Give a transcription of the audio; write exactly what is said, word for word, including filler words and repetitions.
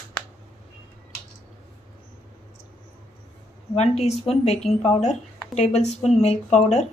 One teaspoon baking powder, tablespoon milk powder.